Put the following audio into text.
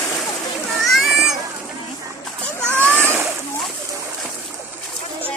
พี่บอล พี่บอล